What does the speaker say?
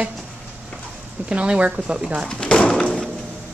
We can only work with what we got.